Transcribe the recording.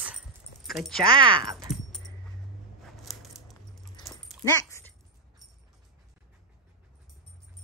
Good job. Next.